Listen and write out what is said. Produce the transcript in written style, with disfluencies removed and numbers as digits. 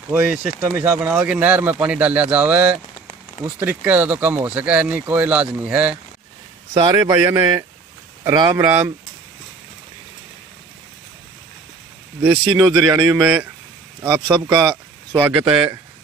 कोई सिस्टम ऐसा बनाओ कि नहर में पानी डालिया जावे, उस तरीके से तो कम हो सके, नहीं कोई इलाज नहीं है। सारे भाइयों ने राम राम। देसी न्यूज़ हरियाणवी में आप सबका स्वागत है।